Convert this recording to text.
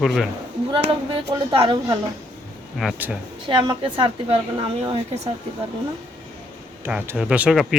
করবেন? বুড়া লোক বিয়ে করলে তো আরো ভালো। আচ্ছা। সে আমাকে ছাড়তে পারবে না, আমিও ওকে ছাড়তে পারবো না। আচ্ছা দর্শক, আপনি।